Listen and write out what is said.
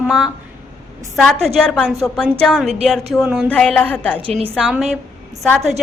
7555 વિદ્યાર્થીઓ નોંધાયેલા હતા, જેની સામે 7,000.